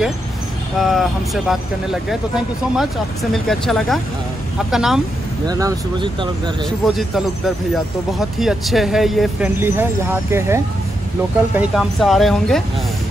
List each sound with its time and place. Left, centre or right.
0.7 s speech: centre
5.5 s speech: centre
6.9 s speech: centre